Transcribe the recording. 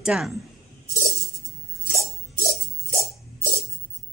Done.